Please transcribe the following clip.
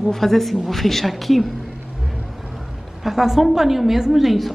Vou fazer assim, vou fechar aqui. Passar só um paninho mesmo, gente.